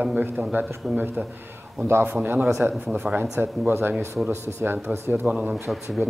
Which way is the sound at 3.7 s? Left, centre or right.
Right.